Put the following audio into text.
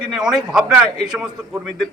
দিনে অনেক ভাবনায় এই সমস্ত কর্মীদের।